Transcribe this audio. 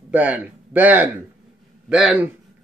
Ben. Ben. Ben.